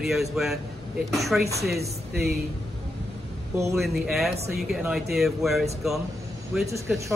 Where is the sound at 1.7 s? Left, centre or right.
Right.